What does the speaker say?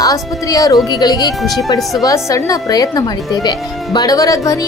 ಆಸ್ಪತ್ರೆಯ ರೋಗಿಗಳಿಗೆ ಖುಷಿಪಡಿಸುವ ಸಣ್ಣ ಪ್ರಯತ್ನ ಮಾಡಿದ್ದೇವೆ. ಬಡವರ ಧ್ವನಿ.